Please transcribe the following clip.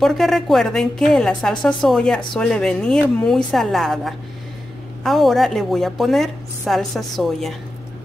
Porque recuerden que la salsa soya suele venir muy salada. Ahora le voy a poner salsa soya.